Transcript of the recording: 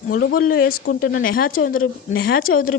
ముడుముళ్ళు వేసుకుంటున్న Neha Chowdary.